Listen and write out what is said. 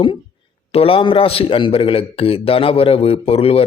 துலாம் ராசி அன்பர்களுக்கு தனவரவு பொருள்வரவு.